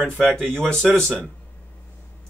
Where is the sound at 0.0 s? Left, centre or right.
Centre.